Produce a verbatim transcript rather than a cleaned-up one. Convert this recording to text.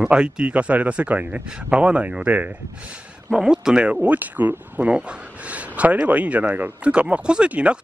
アイティー化された世界にね、合わないので、まあもっとね、大きく、この、変えればいいんじゃないか。というか、まあ戸籍なく